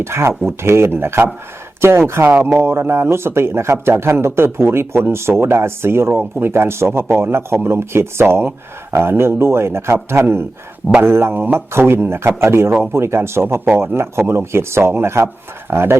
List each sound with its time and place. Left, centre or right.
0.0 s speech: right